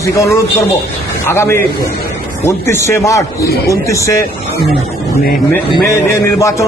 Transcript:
অনুরোধ করব, আগামী 29শে মার্চ, 29শে মে যে নির্বাচন।